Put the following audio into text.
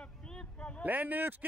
Lenni yksi.